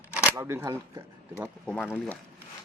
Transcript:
เราดึงคันเดี๋ยวผมวางตรงนี้ก่อน